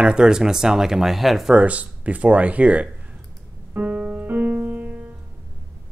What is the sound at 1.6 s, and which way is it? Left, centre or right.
Speech, right.